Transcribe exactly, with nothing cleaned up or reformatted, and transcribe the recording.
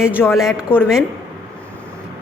জল অ্যাড করবেন।